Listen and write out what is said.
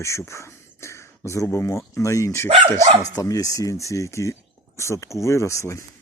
Щоб зробимо на інших, теж у нас там є сіянці, які в садку виросли.